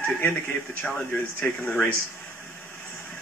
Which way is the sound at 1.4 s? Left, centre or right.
Centre.